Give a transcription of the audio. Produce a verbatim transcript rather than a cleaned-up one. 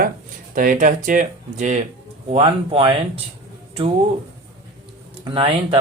তো এটা হচ্ছে যে one point two nine.